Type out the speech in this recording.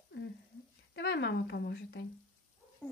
Угу. Давай мама поможет, Ань.